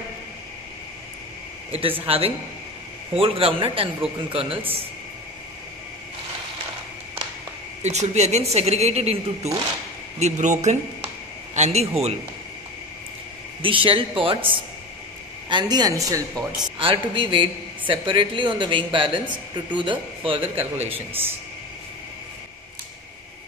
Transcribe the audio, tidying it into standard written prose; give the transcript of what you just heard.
It is having whole groundnut and broken kernels. It should be again segregated into two, the broken and the whole. The shelled pods and the unshelled pods are to be weighed separately on the weighing balance to do the further calculations.